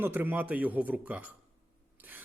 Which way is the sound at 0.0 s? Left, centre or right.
Centre.